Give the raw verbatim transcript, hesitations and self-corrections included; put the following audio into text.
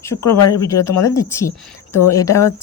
শুক্রবারের ভিডিও তোমাদের দিচ্ছি। তো এটা হচ্ছে।